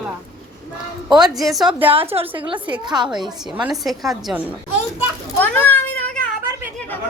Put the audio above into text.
ওর যেসব দেওয়া আছে ওর সেগুলো শেখা হয়েছে, মানে শেখার জন্য। আমি তোমাকে আবার পেঠে দেবো।